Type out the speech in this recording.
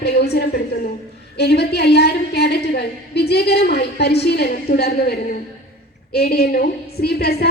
പ്രയോജനപ്പെടുത്തുന്നു. 75,000 കാഡറ്റുകൾ വിജയകരമായി പരിശീലനം തുടർന്നു വരുന്നു. ADNO Shri Prasad.